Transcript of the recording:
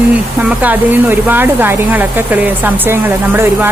നമുക്ക് അതിൽ നിന്ന് ഒരുപാട് കാര്യങ്ങളൊക്കെ സംശയങ്ങൾ നമ്മുടെ ഒരുപാട്.